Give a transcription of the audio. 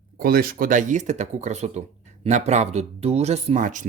Коли шкода їсти таку красоту. Направду дуже смачно.